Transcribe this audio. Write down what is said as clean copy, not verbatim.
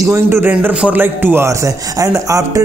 Going to render for like 2 hours, and after